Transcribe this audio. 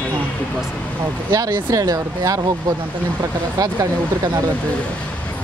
Big boss. Okay, ಯಾರು ಹೆಸರು ಹೇಳಿ ಅವ್ರದ್ದು, ಯಾರು ಹೋಗ್ಬೋದು ಅಂತ ನಿಮ್ಮ ಪ್ರಕಾರ ರಾಜಕಾರಣಿ ಉತ್ತರ ಕನ್ನಡದ ಅಂತ ಹೇಳಿ.